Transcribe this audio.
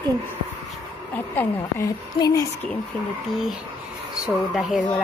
At Mineski Infinity. So, dahil wala